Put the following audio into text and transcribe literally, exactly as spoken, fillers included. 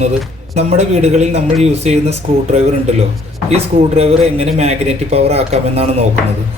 നമ്മുടെ വീടുകളിൽ നമ്മൾ യൂസ് ചെയ്യുന്ന സ്ക്രൂ ഡ്രൈവർ ഉണ്ടല്ലോ, ഈ സ്ക്രൂ ഡ്രൈവർ എങ്ങനെ മാഗ്നറ്റിക് പവർ ആക്കാമെന്നാണ് നോക്കുന്നത്.